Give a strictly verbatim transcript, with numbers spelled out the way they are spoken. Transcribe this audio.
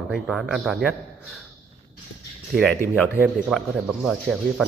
Thanh toán an toàn nhất. Thì để tìm hiểu thêm thì các bạn có thể bấm vào phía phần.